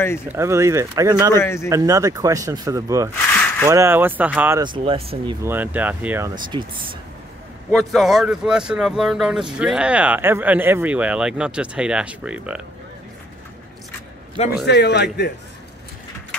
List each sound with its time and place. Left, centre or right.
0.3 s speech: centre
1.3 s speech: centre
1.7 s speech: centre
3.3 s a sound: centre
3.6 s speech: centre
7.7 s speech: centre
14.4 s a man's voice: left
14.7 s a man's voice: left